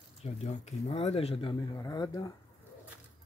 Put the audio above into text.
Já deu uma queimada, já deu uma melhorada.